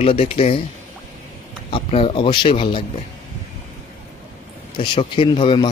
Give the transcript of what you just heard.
দেখলে আপনার অবশ্যই ভালো লাগবে। তাই শৌখিনভাবে।